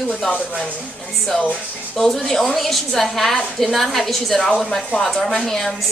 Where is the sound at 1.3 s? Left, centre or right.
Centre.